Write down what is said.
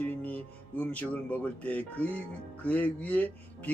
음식을 먹을 때 그의 위에.